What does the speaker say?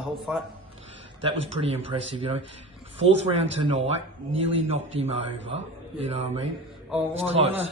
Whole fight. That was pretty impressive, you know. Fourth round tonight, nearly knocked him over, you know what I mean? Oh, well, close.